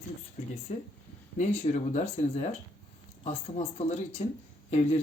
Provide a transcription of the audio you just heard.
Elektrik süpürgesi. Ne işe yarıyor bu derseniz eğer, astım hastaları için evleri.